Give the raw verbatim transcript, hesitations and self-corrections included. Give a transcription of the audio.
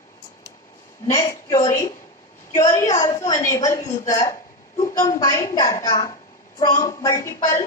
Next, query. Query also enable user to combine data from multiple.